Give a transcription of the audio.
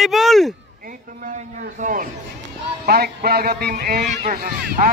Ball! 8 to 9 years old. Bike Braga Team A versus